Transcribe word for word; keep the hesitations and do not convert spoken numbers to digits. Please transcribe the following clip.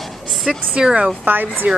six zero five zero.